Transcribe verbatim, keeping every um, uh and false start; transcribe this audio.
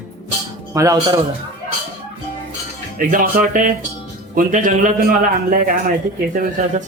माझा अवतार बघा, एकदम असं वाटतंय कोणत्या जंगलातून मला आणलंय काय माहिती. केस बिस असं.